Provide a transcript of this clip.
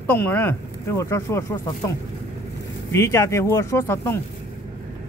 Tooj no na, peb hu tsob suab suab xov tooj. Vim li cas tias hu ua suab xov tooj?